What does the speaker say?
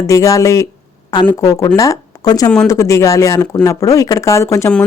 దిగాలి అనుకోకుండా కొంచెం ముందుకు దిగాలి అనుకున్నప్పుడు ఇక్కడ కాదు కొంచెం.